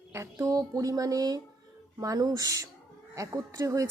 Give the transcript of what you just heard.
এত পরিমাণে মানুষ একত্রে হয়েছে।